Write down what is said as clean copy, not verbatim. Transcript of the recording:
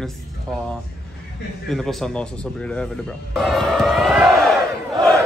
Vinne på søndag også, så blir det veldig bra.